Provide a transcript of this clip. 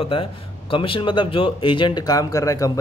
होता है। कमीशन मतलब जो एजेंट काम कर रहा है कंपनी।